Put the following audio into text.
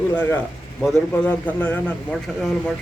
లాగా, మధుర పదార్థంలాగా నాకు మోక్షం కావాలి, మోక్షం.